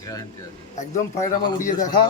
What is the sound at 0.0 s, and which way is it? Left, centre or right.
Speech, centre.